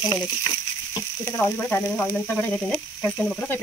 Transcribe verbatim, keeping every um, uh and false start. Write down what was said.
చూసారు, ఆయిల్ కూడా తయారు, ఆయిల్ అంతా కూడా ఇదైపోయింది, కలిసిపోయింది ముక్కలు. సో.